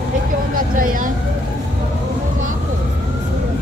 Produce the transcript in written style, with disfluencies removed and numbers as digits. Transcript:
¿Qué onda, Chayanne?